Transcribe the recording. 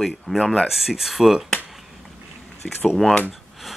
I mean, I'm like 6 foot, 6'1".